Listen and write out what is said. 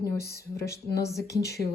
Ось врешті у нас закінчилося.